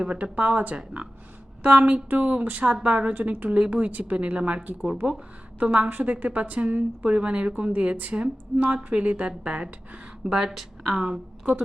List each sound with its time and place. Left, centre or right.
0.0 s a woman's voice: right
5.0 s speech: centre
5.5 s a woman's voice: right
10.5 s speech: centre